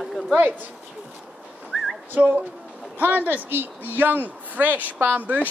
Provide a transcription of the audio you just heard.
Right. So pandas eat the young, fresh bamboo.